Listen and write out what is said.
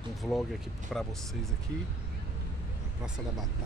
Um vlog aqui pra vocês aqui, na Praça da Batalha.